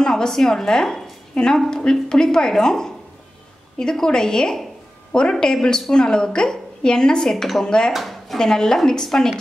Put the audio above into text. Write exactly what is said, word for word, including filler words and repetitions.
அவசியம் இல்லை, ஏன்னா புளி புளிப்பாயிடும். இது கூடயே ஒரு டேபிள் ஸ்பூன் அளவுக்கு எண்ணெய் சேர்த்துக்கோங்க. இதை நல்லா மிக்ஸ் பண்ணிக்கலாம்.